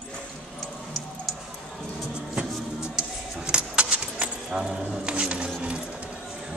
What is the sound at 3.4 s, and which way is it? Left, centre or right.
Keys jangling, right.